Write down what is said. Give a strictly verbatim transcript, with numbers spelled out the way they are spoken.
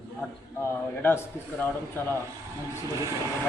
ADAS తీసుకురావడం చాలా మంచి శుభసూచకంగా.